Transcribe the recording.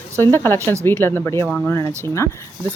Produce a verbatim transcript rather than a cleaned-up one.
So இந்த collections வீட்டில் இருந்தபடியே வாங்கணும்னு நினச்சிங்கன்னா.